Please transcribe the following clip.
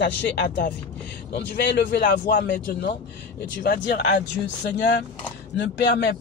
Attachées à ta vie. Donc tu vas élever la voix maintenant et tu vas dire à Dieu: Seigneur, ne permets